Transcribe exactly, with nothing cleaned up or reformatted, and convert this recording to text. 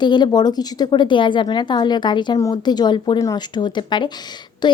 গেলে বড় কিছুতে করে দেওয়া যাবে না, তাহলে গাড়িটার মধ্যে জল পড়ে নষ্ট হতে পারে। তো।